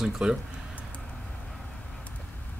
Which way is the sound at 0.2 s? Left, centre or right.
Centre.